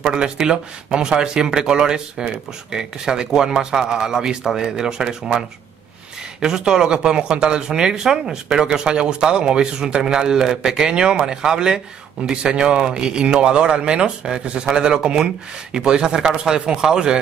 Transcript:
Por el estilo, vamos a ver siempre colores pues que se adecúan más a la vista de los seres humanos. Eso es todo lo que os podemos contar del Sony Ericsson. Espero que os haya gustado. Como veis, es un terminal pequeño, manejable, un diseño innovador al menos, que se sale de lo común, y podéis acercaros a The Phone House.